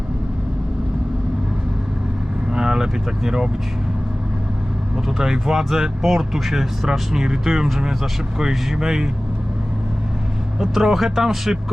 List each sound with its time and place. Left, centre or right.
2.5 s speech: centre
5.1 s speech: centre
10.6 s speech: centre